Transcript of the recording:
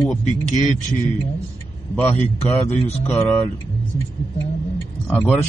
Piquete, barricada e os caralho. Agora.